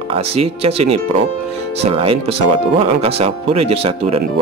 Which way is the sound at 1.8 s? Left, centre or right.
Centre.